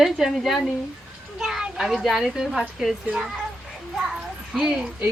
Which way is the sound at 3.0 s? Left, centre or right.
Centre.